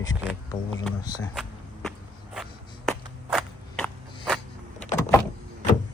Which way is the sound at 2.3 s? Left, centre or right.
Centre.